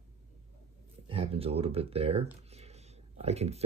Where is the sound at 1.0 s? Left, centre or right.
Centre.